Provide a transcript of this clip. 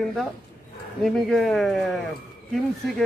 ನಿಮಗೆ ಕಿಮ್ಸಿಗೆ.